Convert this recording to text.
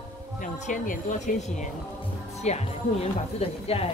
2000年多千禧年写的，慧严法师就是遮。